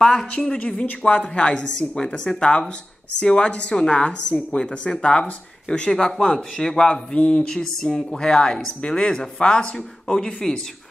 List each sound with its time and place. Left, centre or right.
0.0 s a woman's voice: centre